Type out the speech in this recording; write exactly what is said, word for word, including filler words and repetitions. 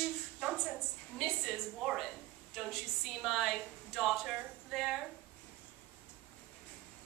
Nonsense. Missus Warren. Don't you see my daughter there?